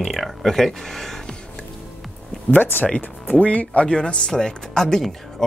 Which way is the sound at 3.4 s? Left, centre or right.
Left.